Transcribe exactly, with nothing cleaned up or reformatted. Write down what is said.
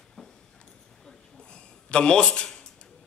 The most.